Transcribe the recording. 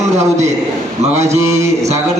राहू देत. मगाशी सागर.